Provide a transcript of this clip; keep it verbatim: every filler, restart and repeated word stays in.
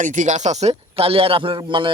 বাড়িতে গাছ আছে, তাহলে আর আপনার মানে।